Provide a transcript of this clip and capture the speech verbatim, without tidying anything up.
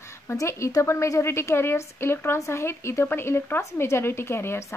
म्हणजे इथं पण majority carriers electrons आहेत, इथं पण electrons majority carriers.